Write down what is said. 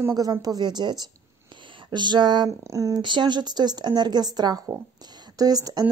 Mogę Wam powiedzieć, że księżyc to jest energia strachu. To jest